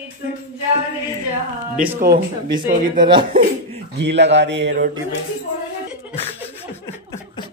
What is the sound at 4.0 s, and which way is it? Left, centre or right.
Speech, right.